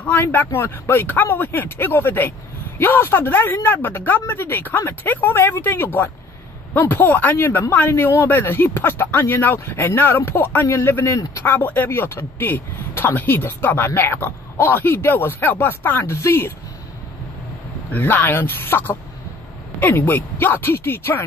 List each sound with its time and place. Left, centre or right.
0.2 s speech: left
11.4 s speech: left
17.9 s speech: left